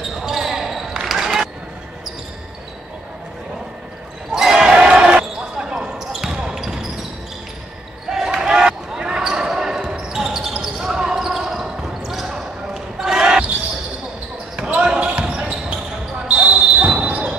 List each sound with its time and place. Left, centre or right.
0.1 s basketball bounce: centre
4.3 s basketball bounce: centre
5.9 s a sound: centre
6.3 s basketball bounce: centre
8.1 s basketball bounce: centre
14.6 s basketball bounce: right